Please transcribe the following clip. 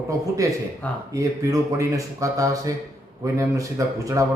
ફૂટે છે એ પીળો પડીને સુકાતા હશે, કોઈને એમને સીધા ગૂંચળા.